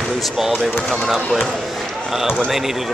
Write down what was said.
Loose ball they were coming up with when they needed to.